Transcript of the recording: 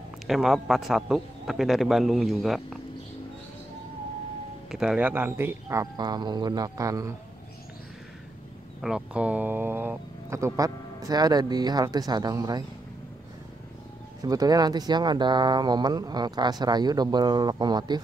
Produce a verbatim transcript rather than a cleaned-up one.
Eh maaf, empat satu, tapi dari Bandung juga. Kita lihat nanti apa menggunakan loko ketupat. Saya ada di halte Sadang, Bray. Sebetulnya nanti siang ada momen eh, K A Serayu double lokomotif.